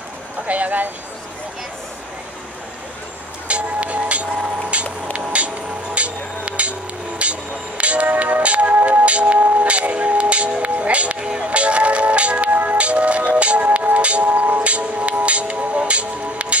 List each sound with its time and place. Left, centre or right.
0.5 s music: right
3.4 s music: right
12.4 s music: right
12.7 s music: right
14.6 s music: right